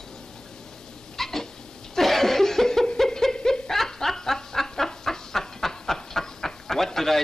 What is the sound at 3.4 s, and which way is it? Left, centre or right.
Snicker, left.